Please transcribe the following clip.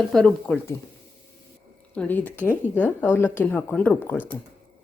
ಸ್ವಲ್ಪ ರುಬ್ಕೊಳ್ತೀನಿ. ನೋಡಿ, ಇದಕ್ಕೆ ಈಗ ಅವಲಕ್ಕಿನ ಹಾಕ್ಕೊಂಡು ರುಬ್ಕೊಳ್ತೀನಿ.